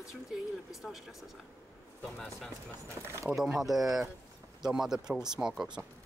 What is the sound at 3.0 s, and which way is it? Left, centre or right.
Speech, right.